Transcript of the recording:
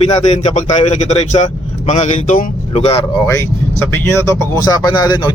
Natin kapag tayo ay nag-drive sa mga ganitong lugar. Okay? Sa video na to, pag-uusapan natin o